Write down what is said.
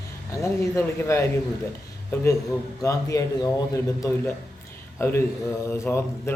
അങ്ങനെ ചീത്ത വിളിക്കേണ്ട കാര്യമൊന്നുമില്ല. അവർക്ക് ഗാന്ധിയായിട്ട് യാതൊരു ബന്ധവുമില്ല. അവർ സ്വാതന്ത്ര്യ.